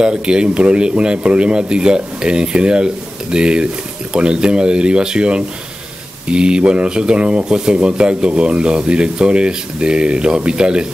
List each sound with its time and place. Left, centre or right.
0.0 s speech: centre